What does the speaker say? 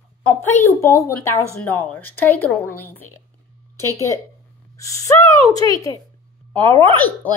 I'll pay you both $1,000. Take it or leave it. Take it. So take it. All right.